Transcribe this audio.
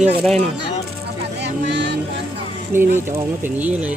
เดียวก็ได้เนาะ นี่จะออกมาเป๋นอย่างนี้เลย